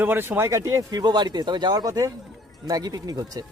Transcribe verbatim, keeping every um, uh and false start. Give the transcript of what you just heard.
সুন্দরবনের সময় কাটিয়ে ফিরবো বাড়িতে, তবে যাওয়ার পথে ম্যাগি পিকনিক হচ্ছে।